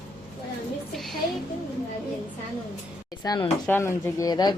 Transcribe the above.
સાનું સાનું જગ્યાએ.